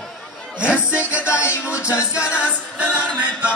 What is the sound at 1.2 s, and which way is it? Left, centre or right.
Music, left.